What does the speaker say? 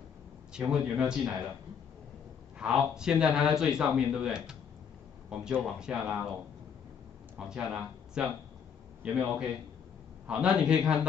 请问有没有进来了？好，现在它在最上面，对不对？我们就往下拉喽，往下拉，这样有没有 OK？好，那你可以看到。